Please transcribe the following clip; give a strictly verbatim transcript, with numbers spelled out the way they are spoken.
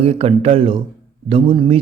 कंटाळलो, दमून मी.